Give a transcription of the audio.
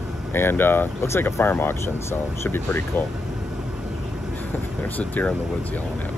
And looks like a farm auction, so it should be pretty cool. There's a deer in the woods yelling at